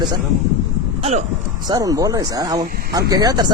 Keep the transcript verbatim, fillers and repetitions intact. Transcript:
Sir hello sir, ಒಂದು ಬೋಲ್ ರೀ sir. ಅವ್ನು ಅವ್ನು ಹೇಳ್ತಾರೆ ಸರ್.